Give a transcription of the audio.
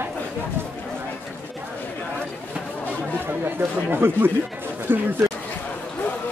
खाली घातली आपलं मोबाईलमध्ये.